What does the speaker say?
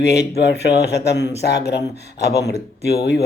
જીવેદ્વર્ષશતં સાગરમ અપમૃત્યુ.